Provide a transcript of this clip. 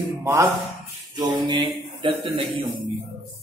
मार्ग जो होंगे रिक्त नहीं होंगे।